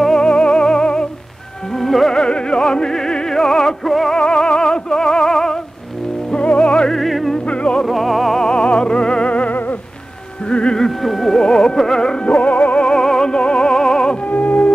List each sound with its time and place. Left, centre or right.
0.2 s music: left
1.7 s music: centre
2.1 s music: left; by 4.1 s centre
4.1 s music: centre
6.3 s music: left
6.9 s music: centre
7.4 s music: left
7.8 s music: centre
8.4 s music: left
10.8 s a sound: centre
11.3 s carnatic music: centre
12.3 s music: left
12.8 s music: centre
14.2 s music: left